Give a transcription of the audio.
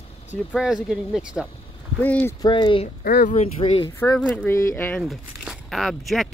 So your prayers are getting mixed up. Please pray fervently, and objectively.